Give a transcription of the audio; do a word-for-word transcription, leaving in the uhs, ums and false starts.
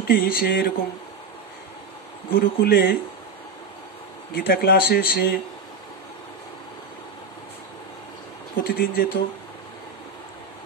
সে এরকম গুরুকুলে গীতা ক্লাসে সে প্রতিদিন যেত।